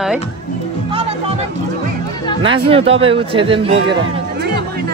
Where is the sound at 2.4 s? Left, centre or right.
Centre.